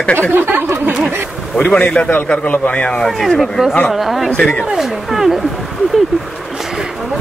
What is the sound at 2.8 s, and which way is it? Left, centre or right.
Speech, centre.